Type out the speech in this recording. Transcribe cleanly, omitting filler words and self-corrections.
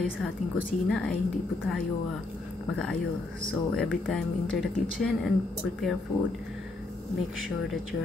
Sa ating kusina ay hindi po tayo mag-aayos. So every time you enter the kitchen and prepare food, make sure that your